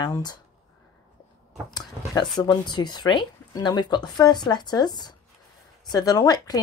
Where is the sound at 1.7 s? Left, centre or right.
Centre.